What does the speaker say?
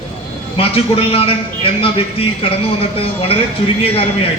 മാത്യു കുഴൽനാടൻ എന്ന വ്യക്തി കടന്നു വന്നിട്ട് വളരെ ചുരുങ്ങിയ കാലമേ.